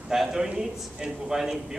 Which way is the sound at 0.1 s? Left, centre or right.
Centre.